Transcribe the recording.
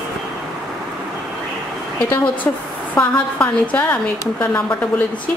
এটা হচ্ছে ফাহাদ ফার্নিচার, আমি এখানকার নাম্বারটা বলে দিচ্ছি।